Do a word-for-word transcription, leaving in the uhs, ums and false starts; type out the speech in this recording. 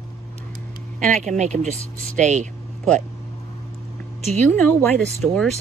And I can make them just stay put. Do you know why the stores